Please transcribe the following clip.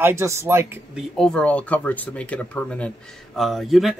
I just like the overall coverage to make it a permanent unit.